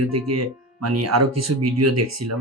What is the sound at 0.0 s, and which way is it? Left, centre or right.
Speech, right.